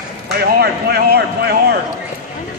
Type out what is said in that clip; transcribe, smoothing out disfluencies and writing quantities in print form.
Play hard, play hard, play hard.